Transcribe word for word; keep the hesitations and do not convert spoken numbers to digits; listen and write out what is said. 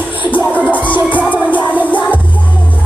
예고도 없이 커져만 가는.